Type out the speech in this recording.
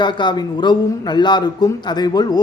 பாஜகவின் உறவும் நல்லா இருக்கும். அதேபோல்.